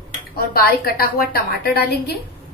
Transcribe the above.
और बारीक कटा हुआ टमाटर डालेंगे।